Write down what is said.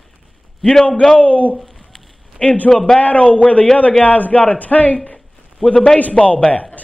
You don't go into a battle where the other guy's got a tank with a baseball bat.